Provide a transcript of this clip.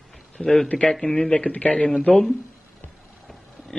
Zat even te kijken, nu lekker te kijken in de zon.